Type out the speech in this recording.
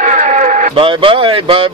Bye-bye, bye.